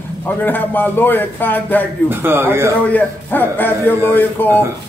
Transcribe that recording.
I'm gonna have my lawyer contact you. I said, oh yeah, have your lawyer call.